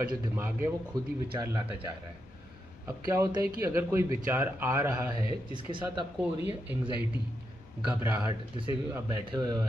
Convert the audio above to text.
जो दिमाग है वो खुद ही विचार लाता जा रहा है। अब क्या होता है कि अगर कोई विचार आ रहा है जिसके साथ आपको हो रही है एंग्जाइटी, घबराहट, जैसे आप बैठे हुए।